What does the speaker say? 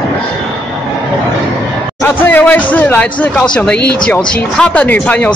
啊，这一位是来自高雄的197，他的女朋友。